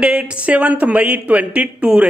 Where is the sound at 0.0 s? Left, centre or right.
Right.